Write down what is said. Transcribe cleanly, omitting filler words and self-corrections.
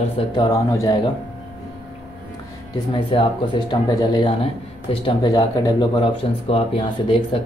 कर सकते हैं और ऑन हो जाएगा। जिसमें से आपको सिस्टम पे चले जाना है। सिस्टम पे जाकर डेवलपर ऑप्शंस को आप यहाँ से देख सकते।